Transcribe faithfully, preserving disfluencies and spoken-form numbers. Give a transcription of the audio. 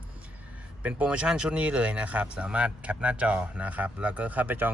เป็นโปรโมชั่นชุดนี้เลยนะครับ สามารถแคปหน้าจอนะครับ แล้วก็เข้าไปจอง